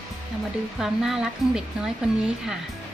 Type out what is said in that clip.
เรามาดูความน่ารักของเด็กน้อยคนนี้ค่ะ